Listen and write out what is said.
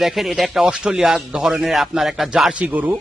দেখেন, এটা একটা অস্ট্রেলিয়া ধরনের আপনার একটা জার্সি গরু।